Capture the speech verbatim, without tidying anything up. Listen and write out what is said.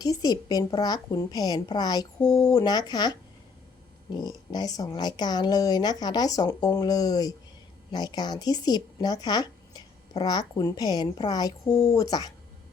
ที่สิบเป็นพระขุนแผนพรายคู่นะคะ นี่ได้สองรายการเลยนะคะ ได้สององค์เลย รายการที่สิบนะคะ พระขุนแผนพรายคู่จ้ะ